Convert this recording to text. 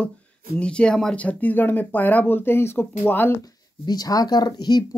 नीचे हमारे छत्तीसगढ़ में पैरा बोलते हैं इसको, पुआल बिछा कर ही।